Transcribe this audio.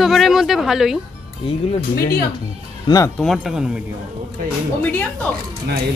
ওভারের মধ্যে ভালোই। এইগুলো ডিজাইন না, তোমারটা কেন মিডিয়াম? ওটা এল। ও মিডিয়াম তো? না, এল।